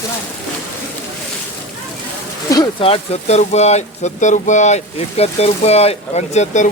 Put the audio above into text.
60, 70 रुपये, 70 रुपये, 71 रुपये, 75.